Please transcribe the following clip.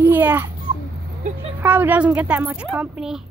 Yeah, probably doesn't get that much company.